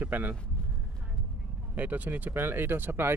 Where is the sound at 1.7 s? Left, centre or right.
Right.